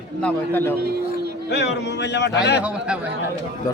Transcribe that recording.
না ভাই, তাহলে হবে না। তাহলে হবে না ভাই।